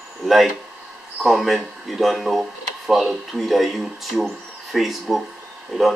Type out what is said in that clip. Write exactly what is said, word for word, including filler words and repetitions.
Like, comment, you don't know. Follow Twitter, YouTube, Facebook. You don't.